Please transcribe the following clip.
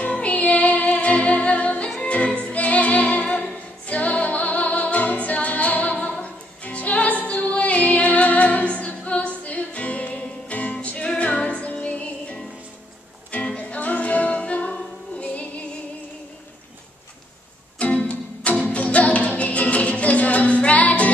I am and I stand so tall, just the way I'm supposed to be. But you're onto me and all over me. You love me 'cause I'm fragile.